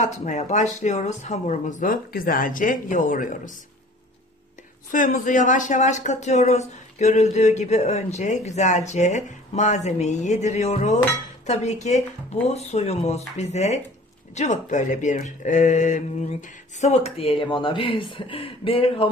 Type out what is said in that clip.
Atmaya başlıyoruz. Hamurumuzu güzelce yoğuruyoruz. Suyumuzu yavaş yavaş katıyoruz. Görüldüğü gibi önce güzelce malzemeyi yediriyoruz. Tabii ki bu suyumuz bize cıvık böyle bir sıvık diyelim ona biz. Bir hamur.